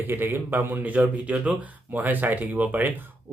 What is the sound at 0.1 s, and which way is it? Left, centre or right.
Speech, right.